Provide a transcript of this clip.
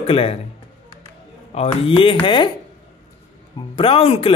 Colour और ये है ब्राउन कलर।